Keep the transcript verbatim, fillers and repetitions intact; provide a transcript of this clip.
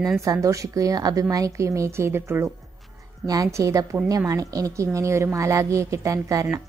എന്നും സന്തോഷിക്കുകയും അഭിമാനിക്കുകയുമേ ചെയ്തിട്ടുള്ളൂ. ഞാൻ ചെയ്ത പുണ്യമാണ് എനിക്ക് ഇങ്ങനെയൊരു മാലാഖയെ കിട്ടാൻ കാരണം.